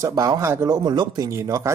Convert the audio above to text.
Sẽ báo hai cái lỗi một lúc thì nhìn nó khá.